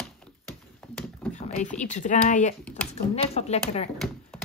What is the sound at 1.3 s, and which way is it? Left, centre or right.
Speech, left.